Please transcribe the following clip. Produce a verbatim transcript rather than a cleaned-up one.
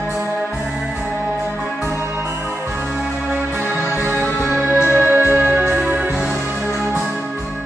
(no speech)